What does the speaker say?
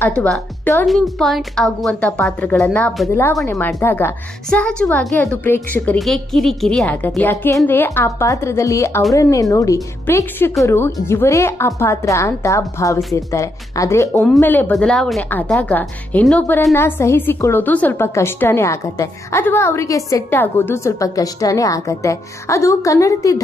ಅಥವಾ turning point ಆಗುವಂತ ಪಾತ್ರಗಳನ್ನ ಬದಲಾವಣೆ ಮಾಡಿದಾಗ ಸಹಜವಾಗಿ ಅದು ಪ್ರೇಕ್ಷಕರಿಗೆ ಕಿರಿಕಿರಿ ಆಗತ್ತೆ. ಯಾಕೆಂದ್ರೆ ಆ ಪಾತ್ರದಲ್ಲಿ ಅವರನ್ನೇ ನೋಡಿ ಪ್ರೇಕ್ಷಕರು ಇವರೇ ಆ ಪಾತ್ರ ಅಂತ ಭಾವಿಸಿರ್ತಾರೆ. ಆದ್ರೆ ಒಮ್ಮೆಲೆ ಬದಲಾವಣೆ ಆದಾಗ ಇನ್ನೊಬ್ಬರನ್ನ ಸಹಿಸಿಕೊಳ್ಳೋದು ಸ್ವಲ್ಪ ಕಷ್ಟನೇ ಆಗತ್ತೆ, ಅಥವಾ ಅವರಿಗೆ ಸೆಟ್ ಆಗೋದು ಸ್ವಲ್ಪ ಕಷ್ಟನೇ ಆಗತ್ತೆ. ಅದು ಕನ್ನಡತಿ.